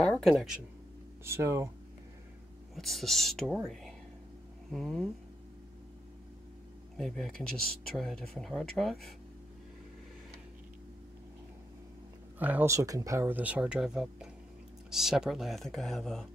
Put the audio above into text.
Power connection. So, what's the story? Maybe I can just try a different hard drive. I also can power this hard drive up separately. I think I have a